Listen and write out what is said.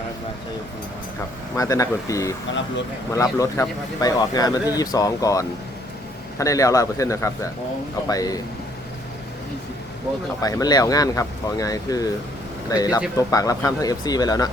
มาชัยภูมิ ครับ มาแต่นักดนตรี มารับรถ มารับรถครับ ไปออกงานวันที่ 22 ก่อน ถ้าได้แล้ว100%นะครับจะเอาไปให้มันแล้วงานครับของงานคือได้รับตัวปากรับคำทั้ง FC ไปแล้วนะ